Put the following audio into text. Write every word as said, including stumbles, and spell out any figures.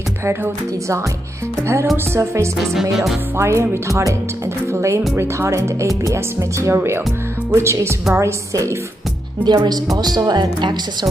Petal design. The petal surface is made of fire retardant and flame retardant A B S material, which is very safe. There is also an accessory.